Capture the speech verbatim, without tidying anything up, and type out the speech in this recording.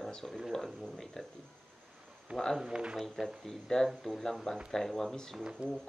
Masuk dulu wa azmul maitati. Wa azmul maitati, dan tulang bangkai. Wa misluhu.